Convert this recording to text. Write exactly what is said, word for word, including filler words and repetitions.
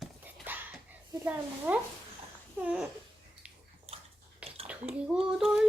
됐다. 그 다음에 음, 이렇게 돌리고 돌리고.